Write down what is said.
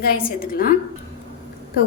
வெங்காயம் சேர்த்துக்கலாம். இப்போ